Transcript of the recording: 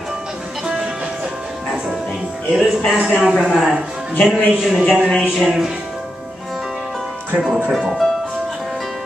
That sort of thing. It was passed down from generation to generation, cripple to cripple.